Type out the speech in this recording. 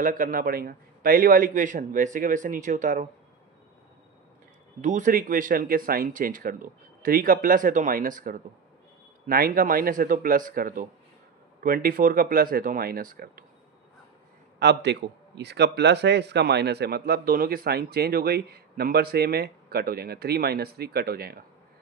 अलग करना पड़ेगा। पहली वाली इक्वेशन वैसे के वैसे नीचे उतारो, दूसरी इक्वेशन के साइन चेंज कर दो, 3 का प्लस है तो माइनस कर दो, 9 का माइनस है तो प्लस कर दो, 24 का प्लस है तो माइनस कर दो। अब देखो इसका प्लस है इसका माइनस है, मतलब दोनों की साइन चेंज हो गई, नंबर सेम है, कट हो जाएगा, 3 माइनस 3 कट हो जाएगा।